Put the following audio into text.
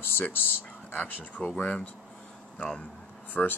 6 actions programmed. First